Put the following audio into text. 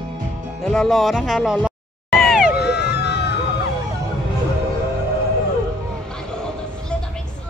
เดี๋ยวเรารอนะคะรอ